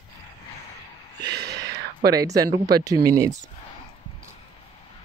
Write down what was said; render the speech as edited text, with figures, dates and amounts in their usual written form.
Alright, sandiri kupa 2 minutes.